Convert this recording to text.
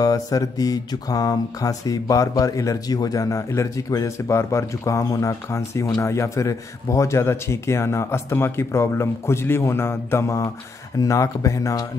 सर्दी, जुकाम, खांसी, बार बार एलर्जी हो जाना, एलर्जी की वजह से बार बार जुकाम होना, खांसी होना, या फिर बहुत ज़्यादा छींकें आना, अस्थमा की प्रॉब्लम, खुजली होना, दमा, नाक बहना।